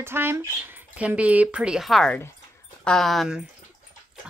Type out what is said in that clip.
Time can be pretty hard.